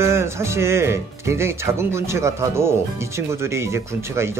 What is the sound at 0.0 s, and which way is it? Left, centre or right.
Speech, centre.